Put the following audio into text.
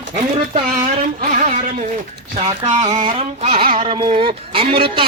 అమృతాహారం ఆహారము, శాకాహారం ఆహారము, అమృత.